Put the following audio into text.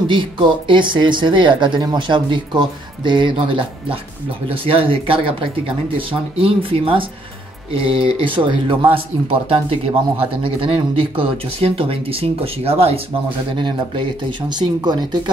Disco SSD, acá tenemos ya un disco de donde las velocidades de carga prácticamente son ínfimas. Eso es lo más importante que vamos a tener que tener, un disco de 825 GB vamos a tener en la PlayStation 5 en este caso.